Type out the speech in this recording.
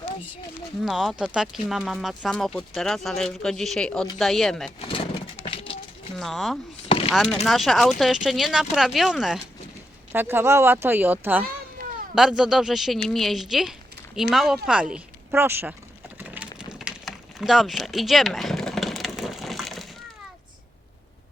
No, to taki mama ma samochód teraz, ale już go dzisiaj oddajemy. No, a nasze auto jeszcze nie naprawione. Taka mała Toyota. Bardzo dobrze się nim jeździ i mało pali. Proszę. Dobrze, idziemy.